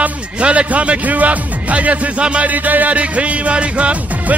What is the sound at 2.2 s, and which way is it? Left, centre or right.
Speech, right.